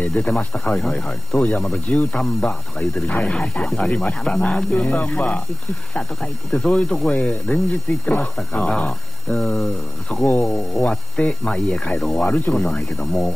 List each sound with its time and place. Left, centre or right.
0.0 s speech: left
12.3 s speech: left